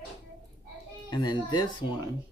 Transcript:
And then this one.